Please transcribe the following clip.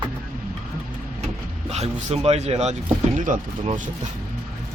아이고, 선바이즈에는 아직도 비닐도 안 뜯어놓으셨다.